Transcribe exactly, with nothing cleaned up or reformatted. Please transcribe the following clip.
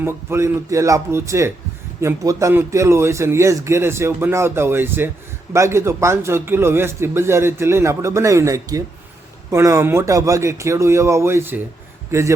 મગફળીનું તેલ આપણું છે એમ પોતાનું તેલ હોય છે ને એ જ ઘેરે સેવ બનાવતા હોય છે. બાકી તો પાંચસો કિલો વેચતી બજારેથી લઈને આપણે બનાવી નાખીએ. પણ મોટા ભાગે ખેડૂ એવા હોય છે કે જે.